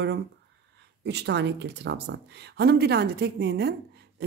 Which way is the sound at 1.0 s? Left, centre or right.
Right.